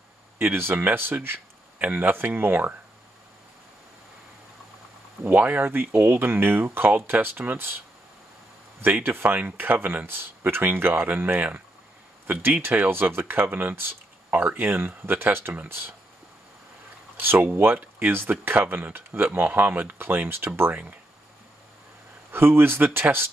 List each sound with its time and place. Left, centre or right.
0.4 s speech: right
1.8 s speech: right
5.2 s speech: right
8.8 s speech: right
17.2 s speech: right
22.3 s speech: right